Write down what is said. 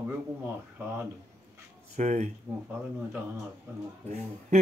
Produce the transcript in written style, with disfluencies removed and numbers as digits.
Abriu com o machado. Sei. Com faca não entrava no couro.